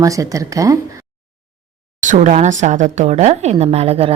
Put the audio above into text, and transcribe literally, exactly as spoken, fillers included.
சேர்த்துருக்கேன். சூடான சாதத்தோட இந்த மிளகு.